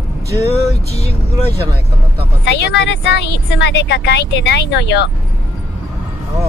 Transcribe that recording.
11時ぐらいじゃないかな、多分。さゆまるさんいつまでか書いてないのよ。あ。